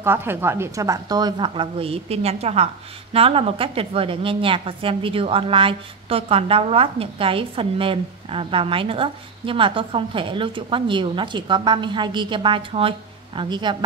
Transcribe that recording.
Có thể gọi điện cho bạn tôi hoặc là gửi tin nhắn cho họ. Nó là một cách tuyệt vời để nghe nhạc và xem video online. Tôi còn download những cái phần mềm vào máy nữa, nhưng mà tôi không thể lưu trữ quá nhiều, nó chỉ có 32 GB thôi.